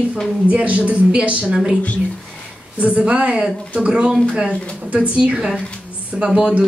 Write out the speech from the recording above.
Держит в бешеном ритме, зазывая то громко, то тихо свободу.